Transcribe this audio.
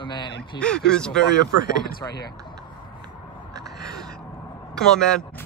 Man in peak Who's very afraid. Performance right here. Come on, man.